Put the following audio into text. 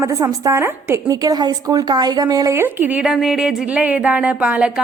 സംസ്ഥാന technical high school കായികമേളയിൽ കിരീടം നേടിയ ജില്ല ഏതാണ്? പാലക്കാട്.